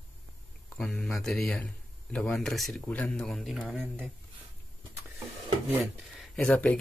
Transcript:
con el material. Lo van recirculando continuamente. Bien, esa pequeña.